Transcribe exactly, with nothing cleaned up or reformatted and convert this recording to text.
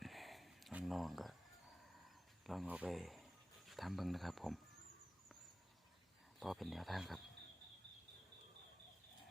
น้องๆก็ ลองเอาไป ทำเบิ่งนะครับผม พอเป็นแนวทางครับ